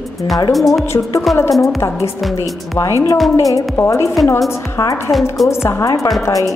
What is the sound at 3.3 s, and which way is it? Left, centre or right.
Speech, left.